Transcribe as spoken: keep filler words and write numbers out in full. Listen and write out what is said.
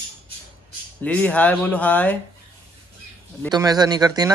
Lily हाय बोलो, हाय। तुम ऐसा नहीं करती ना।